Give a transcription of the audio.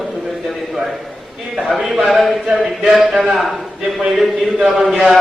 शुभेच्छा देतो आहे की 10वी 12वीच्या विद्यार्थ्यांना जे पहिले तीन क्रमांक घ्या.